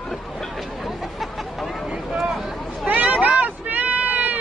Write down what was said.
Det er svin!